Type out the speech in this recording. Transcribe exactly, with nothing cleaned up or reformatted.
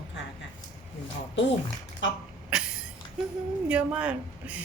ผ่าค่ะหนึ่งห่อตุ้มปั๊บ เยอะมาก